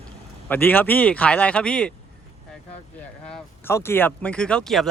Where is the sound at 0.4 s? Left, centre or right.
Centre.